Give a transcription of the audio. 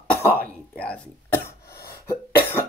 Oh, you.